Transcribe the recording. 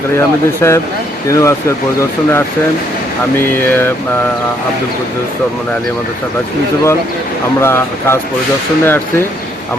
হামিদুল সাহেব, তিনিও আজকের পরিদর্শনে আসছেন। আমি আব্দুল কুদ্দুস চরমোনাই আলিয়া মাদ্রাসা ভাইস প্রিন্সিপাল, আমরা কাজ পরিদর্শনে আসছি।